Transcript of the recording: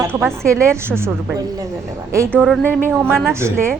অথবা ছেলের শ্বশুর বাড়ি। এই ধরনের মেহমান আসলে।